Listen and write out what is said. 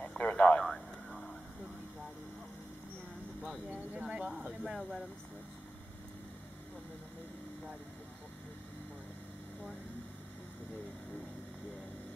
Clear at 9. Maybe he's riding for him. Yeah. Yeah, they might have let him switch. Well, no, maybe he's riding for him. For him? Maybe yeah.